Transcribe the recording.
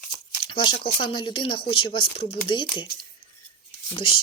Ваша кохана людина хоче вас пробудити до.